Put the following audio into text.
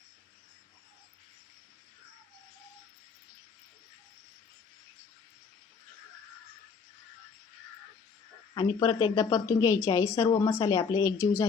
आणि परत एकदा परतून घ्यायचे आहे. सर्व मसाले आपले एकजीव झाले.